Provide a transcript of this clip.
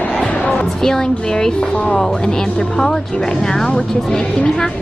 It's feeling very fall in Anthropologie right now, which is making me happy.